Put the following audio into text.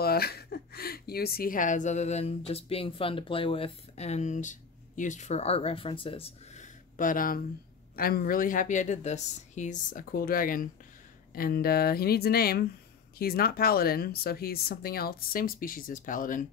Use he has other than just being fun to play with and used for art references. But I'm really happy I did this. He's a cool dragon, and he needs a name. He's not Paladin, so he's something else. Same species as Paladin.